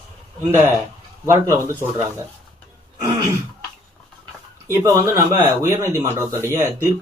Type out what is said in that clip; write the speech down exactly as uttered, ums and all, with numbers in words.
இந்த வழக்கில் வந்து சொல்கிறாங்க. இப்போ வந்து நம்ம உயர்நீதிமன்றத்துடைய தீர்ப்பு.